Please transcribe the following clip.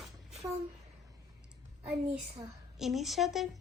From Anisa. ইনিশাদের।